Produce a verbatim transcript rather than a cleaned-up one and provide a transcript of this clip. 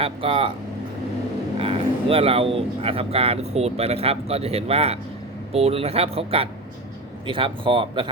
ครับก็ เมื่อเราทำการขูดไปนะครับ ก็จะเห็นว่าปูนนะครับเขากัด นี่ครับขอบนะครับ